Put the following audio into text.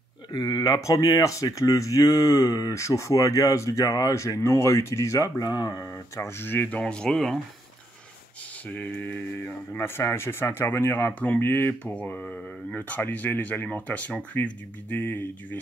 La première, c'est que le vieux chauffe-eau à gaz du garage est non réutilisable, car jugé dangereux. J'ai fait intervenir un plombier pour neutraliser les alimentations cuivre du bidet et du